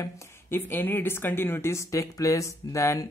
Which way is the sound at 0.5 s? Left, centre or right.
Left.